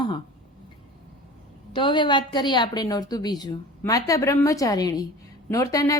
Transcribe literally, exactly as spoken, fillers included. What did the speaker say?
તો હવે વાત કરીએ આપણે નોરતું બીજું, માતા બ્રહ્મચારિણી નોરતાના.